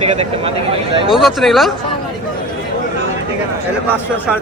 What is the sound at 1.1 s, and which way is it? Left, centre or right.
Speech, centre.